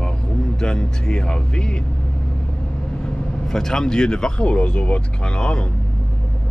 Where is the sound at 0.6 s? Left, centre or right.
Centre.